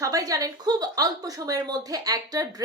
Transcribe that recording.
সবাই জানেন খুব অল্প সময়ের মধ্যে একটা।